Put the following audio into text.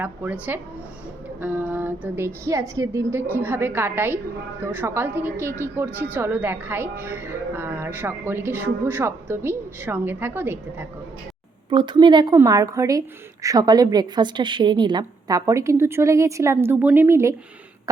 করেছে। তো দেখি আজকের দিনটা কিভাবে কাটাই। তো সকাল থেকে কে কী করছি চলো দেখাই। আর সকলকে শুভ সপ্তমী, সঙ্গে থাকো, দেখতে থাকো। প্রথমে দেখো মার ঘরে সকালে ব্রেকফাস্টটা সেরে নিলাম, তারপরে কিন্তু চলে গেছিলাম দু বোনে মিলে।